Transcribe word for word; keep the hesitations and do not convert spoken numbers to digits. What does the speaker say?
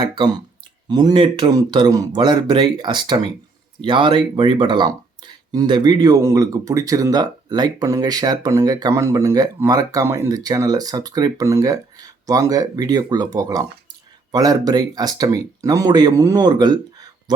வணக்கம். முன்னேற்றம் தரும் வளர்பிறை அஷ்டமி, யாரை வழிபடலாம்? இந்த வீடியோ உங்களுக்கு பிடிச்சிருந்தா லைக் பண்ணுங்கள், ஷேர் பண்ணுங்கள், கமெண்ட் பண்ணுங்கள். மறக்காமல் இந்த சேனலை சப்ஸ்கிரைப் பண்ணுங்கள். வாங்க, வீடியோக்குள்ளே போகலாம். வளர்பிறை அஷ்டமி நம்முடைய முன்னோர்கள்.